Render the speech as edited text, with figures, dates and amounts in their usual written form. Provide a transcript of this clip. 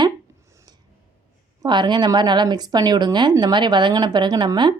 பாருங்கள், இந்த மாதிரி நல்லா மிக்ஸ் பண்ணி விடுங்க. இந்த மாதிரி வதங்கின பிறகு நம்ம